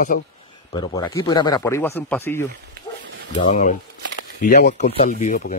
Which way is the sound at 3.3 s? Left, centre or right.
Left.